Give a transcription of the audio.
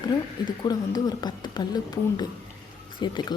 அப்புறம் இது கூட வந்து ஒரு 10 பல்லு பூண்டு சேர்த்துக்கலாம்.